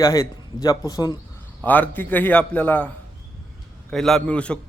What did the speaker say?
आहेत, ज्यापासून आर्थिकही आपल्याला काही लाभ मिळू शकतो.